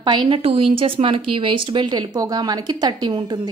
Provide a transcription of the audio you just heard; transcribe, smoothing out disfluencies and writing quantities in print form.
పైన 2 ఇంచెస్ మనకి waist belt వెళ్ళిపోగా మనకి 30 ఉంటుంది.